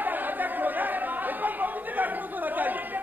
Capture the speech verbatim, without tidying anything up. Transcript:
अध्यक्ष महोदय, इस पर पॉजिटिव होना चाहिए।